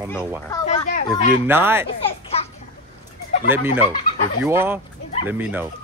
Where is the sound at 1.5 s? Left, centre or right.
Centre.